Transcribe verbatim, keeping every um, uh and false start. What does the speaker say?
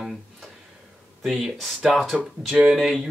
Um, the startup journey.